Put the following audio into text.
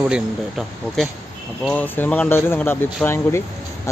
കൂടി ഉണ്ട് കേട്ടോ. ഓക്കെ, അപ്പോൾ സിനിമ കണ്ടവർ നിങ്ങളുടെ അഭിപ്രായം കൂടി.